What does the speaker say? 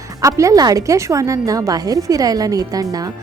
आपल्या लाडक्या श्वानांना बाहेर फिरायला नेताना.